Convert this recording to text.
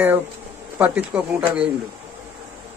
పట్టించుకోకుండా వేయండు.